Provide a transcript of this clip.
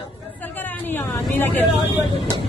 అసలుగా రాని మీ దగ్గరికి.